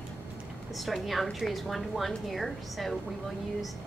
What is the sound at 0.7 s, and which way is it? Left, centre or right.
A woman's voice, centre.